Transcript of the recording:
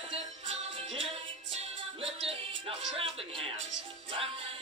It, here, lift it. Now traveling hands. Left.